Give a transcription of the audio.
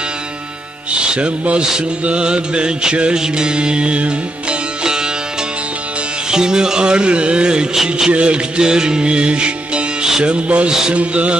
Sen basında ben çezmiyim. Kimi arı çiçek dermiş, sen basında.